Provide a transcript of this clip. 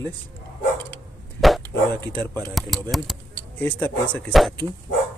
Lo voy a quitar para que lo vean. Esta pieza que está aquí.